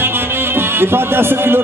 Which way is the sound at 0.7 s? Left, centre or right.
Right.